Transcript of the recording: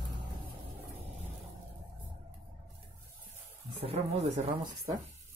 Descerramos esta.